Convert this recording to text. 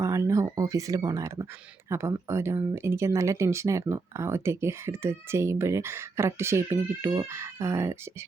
ആളിന് ഓഫീസിൽ പോകണമായിരുന്നു. അപ്പം എനിക്ക് നല്ല ടെൻഷനായിരുന്നു, ഒറ്റയ്ക്ക് എടുത്ത് ചെയ്യുമ്പോൾ കറക്റ്റ് ഷേപ്പിന് കിട്ടുമോ.